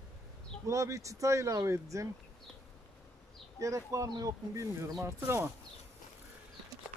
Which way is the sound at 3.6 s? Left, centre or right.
Right.